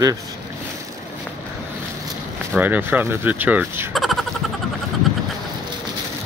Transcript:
This right in front of the church.